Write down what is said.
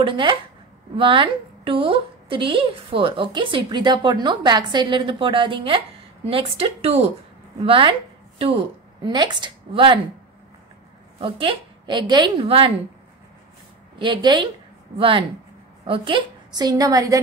போடுங்க. 1 2 3 4. Okay, so இப்படி தான் போடணும், பேக் சைட்ல இருந்து போடாதீங்க. Next 2 1 2, next 1. Okay, again 1, again 1. Okay, so இந்த மாதிரி தான்.